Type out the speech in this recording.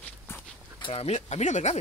Pero a mí no me grabes.